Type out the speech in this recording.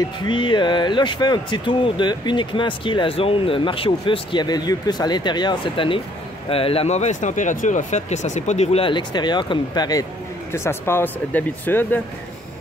Et puis là, je fais un petit tour de uniquement ce qui est la zone marché aux puces qui avait lieu plus à l'intérieur cette année. La mauvaise température a fait que ça ne s'est pas déroulé à l'extérieur comme il paraît que ça se passe d'habitude.